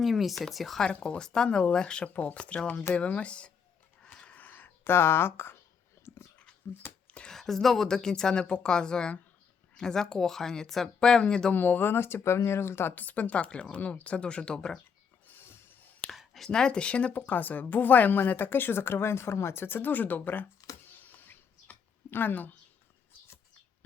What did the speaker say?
Місяці Харкову стане легше по обстрілам. Дивимось. Так. Знову до кінця не показує. Закохані. Це певні домовленості, певні результати. Тут з пентаклів. Ну, це дуже добре. Знаєте, ще не показує. Буває в мене таке, що закриває інформацію. Це дуже добре. А ну.